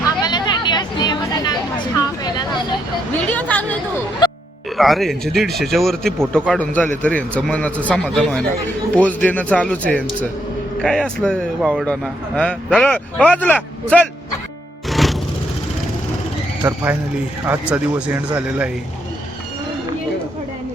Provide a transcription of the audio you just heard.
आम्हाला थंडी असली म्हणून आम्ही चहा प्यायला थांबलेलो. व्हिडिओ चालू आहे तो. अरे, यांचे 150च्या वरती फोटो काढून झाले तरी यांचं मनाचं समाधान व्हायना. पोच देणं चालूच आहे यांचं. काय असलं बावडाना? हा झालं बाजूला चल. तर फायनली आजचा दिवस एंड झालेला आहे.